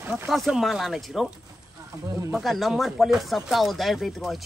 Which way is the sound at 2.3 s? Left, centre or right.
Centre.